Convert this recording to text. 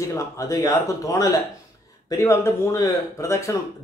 அது யாருக்கும் தோணலை. பெரியவா வந்து 3 பிரதட்சணம்.